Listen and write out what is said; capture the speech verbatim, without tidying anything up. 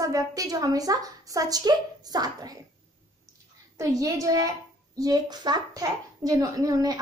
व्यक्ति जो हमेशा सच के साथ रहे। तो ये जो है ये एक फैक्ट है जिन्होंने।